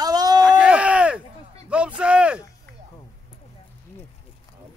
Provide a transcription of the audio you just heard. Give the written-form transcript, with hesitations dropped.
Tak jest! Dobrze!